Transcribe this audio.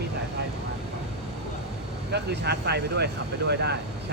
มีสายไฟของมัน ก็คือชาร์จไฟไปด้วยขับไปด้วยได้